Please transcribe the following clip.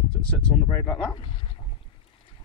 So it sits on the braid like that.